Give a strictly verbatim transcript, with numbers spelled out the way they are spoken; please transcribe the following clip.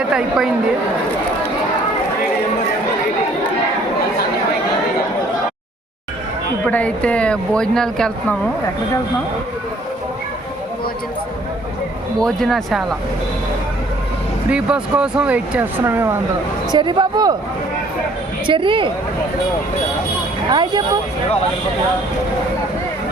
అయితే అయిపోయింది. ఇప్పుడైతే భోజనాలకి వెళ్తున్నాము. ఎక్కడికి వెళ్తున్నాం? భోజనశాల. ఫ్రీ బస్ కోసం వెయిట్ చేస్తున్నాం మేము అందరం. చెర్రీ బాబు, చెర్రీ హాయ్ చెప్పు.